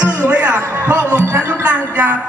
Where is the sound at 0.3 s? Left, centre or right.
Right.